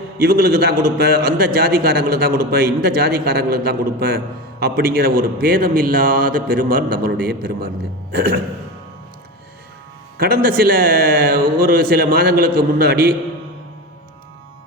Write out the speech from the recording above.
இவங்களுக்கு தான் கொடுப்பேன், அந்த ஜாதிக்காரங்களுக்கு தான் கொடுப்பேன், இந்த ஜாதிக்காரங்களுக்கு தான் கொடுப்பேன் அப்படிங்கிற ஒரு பேதம் இல்லாத பெருமான் நம்மளுடைய பெருமான்ங்க. கடந்த ஒரு சில மாதங்களுக்கு முன்னாடி.